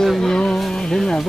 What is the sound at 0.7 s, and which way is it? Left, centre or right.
Music, centre.